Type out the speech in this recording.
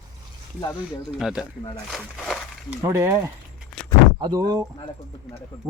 ಇಲ್ಲ, ಅದು ಇದೆ, ಎರಡು ಇದೆ. ಅದೇ. ನಾಳೆ ಹಾಕ್ತೀನಿ. ನೋಡಿ ಅದು. ನಾಳೆ ಕೊಟ್ಬಿಡ್ತೀನಿ, ನಾಳೆ ಕೊಟ್ಬಿಡ್ತೀನಿ.